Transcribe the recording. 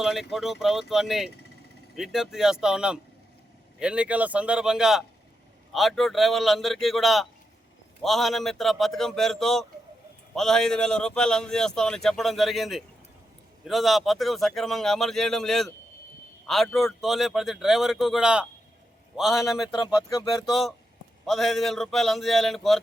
కూటమి ప్రభుత్వాన్ని విజ్ఞప్తి చేస్తూ ఉన్నాం. ఎన్నికల సందర్భంగా ఆటో డ్రైవర్లందరికీ కూడా వాహన మిత్ర పథకం పేరుతో 15,000 రూపాయలు అందజేస్తామని చెప్పడం జరిగింది. ఈరోజు ఆ పథకం సక్రమంగా అమలు చేయడం లేదు. ఆటో తోలే ప్రతి డ్రైవర్కు కూడా వాహన మిత్రం పథకం పేరుతో 15,000 రూపాయలు అందజేయాలని కోరుతా.